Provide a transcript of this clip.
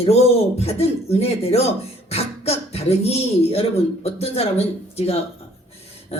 받은 은혜대로 각각 다르니. 여러분, 어떤 사람은 제가